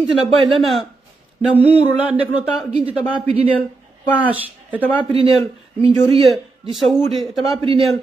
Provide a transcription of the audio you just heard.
Jinti na bai la na muru la, nde ku jinti ta ba pidi nel paz, e ta ba pidi nel mindjoria di saúde, e ta ba pidi nel.